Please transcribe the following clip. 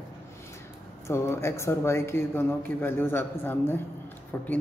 तो x और y की दोनों की वैल्यूज़ आपके सामने 14।